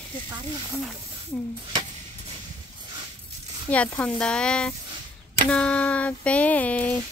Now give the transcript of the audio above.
Ừ. Dạ thằng đó nó bé.